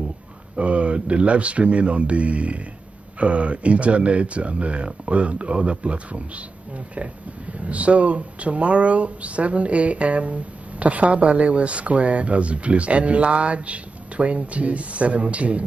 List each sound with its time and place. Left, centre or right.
0.6 s speech: right
7.6 s speech: right